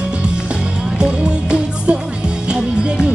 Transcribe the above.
俺はこいつと旅に出る。